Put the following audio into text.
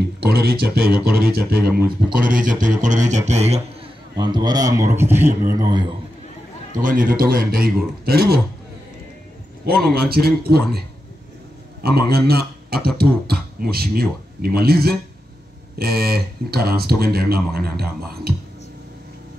Korera echatega, korera echatega mwensi, korera echatega, korera echatega. Bantu baramorokite noyo noyo. Toganyete togende igoro. Taribo? Bono ng'anchire nkwane amang'ana atatuka mheshimiwa. Nimalize nkaransi togendere na amang'ana ande amange.